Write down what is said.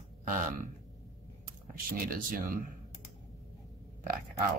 I actually need to zoom back out.